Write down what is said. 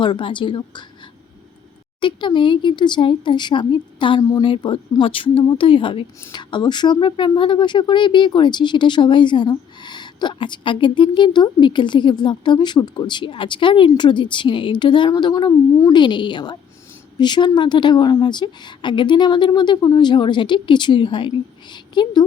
বাজে লোক। প্রত্যেকটা মেয়ে কিন্তু চায় তার স্বামী তার মনের পছন্দ মতোই হবে। অবশ্য আমরা প্রেম ভালোবাসা করেই বিয়ে করেছি, সেটা সবাই জানো। তো আগের দিন কিন্তু বিকেল থেকে ব্লগটা আমি শ্যুট করছি। আজকে আর ইন্ট্রো দিচ্ছি না, ইন্ট্রো দেওয়ার মতো কোনো মুডই নেই আমার, ভীষণ মাথাটা গরম আছে। আগের দিন আমাদের মধ্যে কোনো ঝগড়াঝাটি কিছুই হয়নি, কিন্তু।